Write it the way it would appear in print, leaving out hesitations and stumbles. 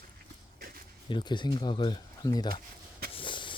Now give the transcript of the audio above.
이렇게 생각을 합니다.